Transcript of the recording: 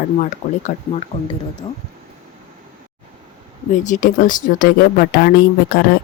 Add ಮಾಡ್ಕೊಳ್ಳಿ, cut ಮಾಡ್ಕೊಂಡಿರೋದು. Vegetables ಜೊತೆಗೆ ಬಟಾಣಿ ಬೇಕಾದ್ರೆ.